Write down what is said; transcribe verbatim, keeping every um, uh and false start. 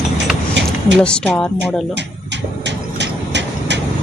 ఇందులో star model.